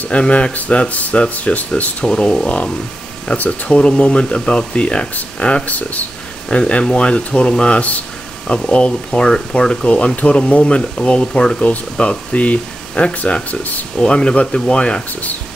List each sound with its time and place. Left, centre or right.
0.1 s speech: left
2.0 s speech: left
5.7 s speech: left
6.5 s speech: left
13.9 s speech: left